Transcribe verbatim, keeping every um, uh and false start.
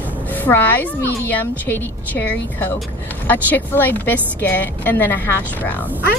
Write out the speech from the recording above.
Fries medium, cherry, cherry Coke, a Chick-fil-A biscuit, and then a hash brown.